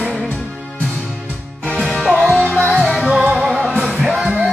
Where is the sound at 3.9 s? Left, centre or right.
Centre.